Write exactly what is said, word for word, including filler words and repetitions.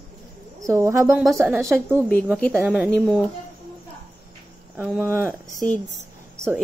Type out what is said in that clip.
So habang basa na siya tubig, makita naman nimo ang mga seeds. So.